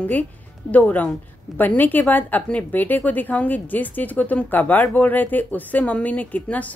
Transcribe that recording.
2 round. बनने के बाद अपने बेटे को दिखाऊंगी, जिस चीज़ को तुम कबाड़ बोल रहे थे उससे मम्मी ने कितना।